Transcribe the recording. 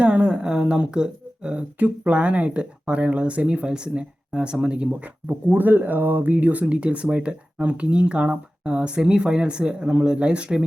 ഇതാണ് നമുക്ക് ക്വിക്ക് പ്ലാനായിട്ട് പറയാനുള്ളത് സെമി ഫൈനൽസിനെ സംബന്ധിക്കുമ്പോൾ. അപ്പോൾ കൂടുതൽ വീഡിയോസും ഡീറ്റെയിൽസുമായിട്ട് നമുക്കിനിയും കാണാം. സെമി ഫൈനൽസ് നമ്മൾ ലൈവ് സ്ട്രീമിംഗ്.